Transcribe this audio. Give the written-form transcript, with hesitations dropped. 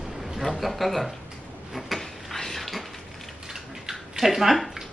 Ja, tackar. Hält mal.